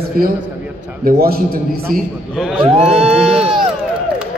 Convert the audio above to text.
Field de Washington, D.C. El 9 de julio.